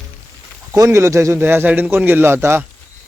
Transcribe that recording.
कोण गेलो थंयसून? ह्या सायडीन कोण गेलो आता?